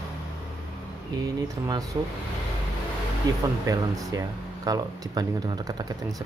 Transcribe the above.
Ini termasuk even balance ya, kalau dibandingkan dengan raket-raket yang